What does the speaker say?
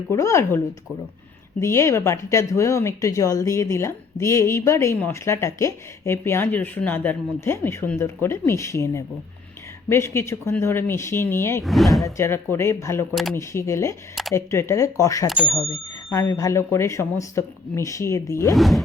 গুঁড়ো আর হলুদ গুঁড়ো দিয়ে এবার বাটিটা ধুয়েও আমি একটু জল দিয়ে দিলাম। দিয়ে এইবার এই মশলাটাকে এই পেঁয়াজ রসুন আদার মধ্যে আমি সুন্দর করে মিশিয়ে নেব। বেশ কিছুক্ষণ ধরে মিশিয়ে নিয়ে একটু নাড়াচাড়া করে ভালো করে মিশিয়ে গেলে একটু এটাকে কষাতে হবে। আমি ভালো করে সমস্ত মিশিয়ে দিয়ে।